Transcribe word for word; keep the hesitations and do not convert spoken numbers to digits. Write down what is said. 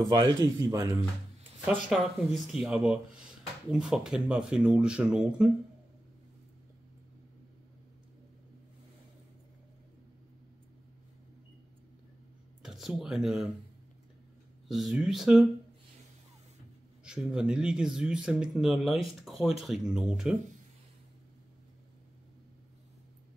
Gewaltig wie bei einem fast starken Whisky, aber unverkennbar phenolische Noten. Dazu eine Süße, schön vanillige Süße mit einer leicht kräutrigen Note.